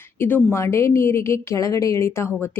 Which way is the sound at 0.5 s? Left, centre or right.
Left.